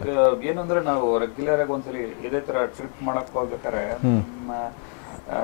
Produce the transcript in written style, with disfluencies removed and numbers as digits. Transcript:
ಏನಂದ್ರೆ ನಾವು ರೆಗ್ಯುಲರ್ ಆಗಿ ಒಂದ್ಸಲಿ ಇದೇ ತರ ಟ್ರಿಪ್ ಮಾಡಕ್ ಹೋಗ್ಬೇಕಾರೆ.